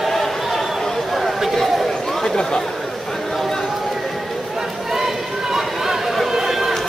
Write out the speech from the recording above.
入ってますか。